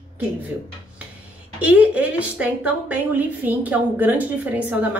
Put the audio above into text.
Incrível. E eles têm também o leave-in, que é um grande diferencial da marca.